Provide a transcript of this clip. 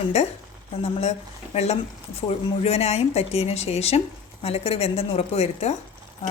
ഉണ്ട്. അപ്പം നമ്മൾ വെള്ളം മുഴുവനായും പറ്റിയതിന് ശേഷം മലക്കറി വെന്തെന്ന് ഉറപ്പ് വരുത്തുക.